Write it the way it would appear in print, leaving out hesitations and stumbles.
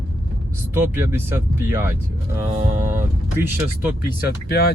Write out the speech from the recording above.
155. 1155.